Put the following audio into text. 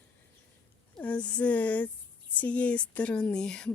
З цієї сторони.